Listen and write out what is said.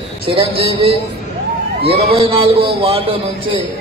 Chiranjeevi, 24వ ward నుంచి.